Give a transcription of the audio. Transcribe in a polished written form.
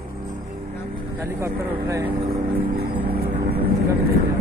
Helicopter उठ रहे हैं।